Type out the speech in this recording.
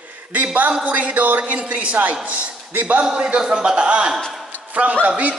The Bam Corregidor in three sides. The Bam Corregidor from Bataan, from Cavite,